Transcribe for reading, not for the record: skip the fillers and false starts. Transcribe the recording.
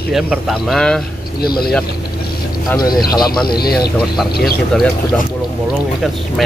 Yang pertama ini melihat halaman ini yang tempat parkir, kita lihat sudah bolong-bolong, ini kan semen.